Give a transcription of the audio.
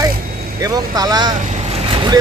এবং তালা খুলে।